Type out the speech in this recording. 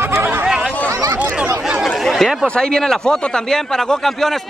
Bien, pues ahí viene la foto también para Go Campeones.